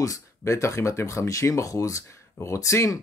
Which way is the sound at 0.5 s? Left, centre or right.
Left.